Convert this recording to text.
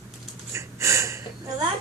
Now that.